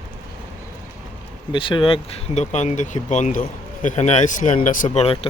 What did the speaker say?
বেশিরভাগ দোকান দেখি বন্ধ। এখানে আইসল্যান্ড আছে বড় একটা।